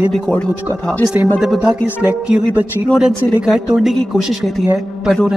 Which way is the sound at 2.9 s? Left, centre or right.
Centre.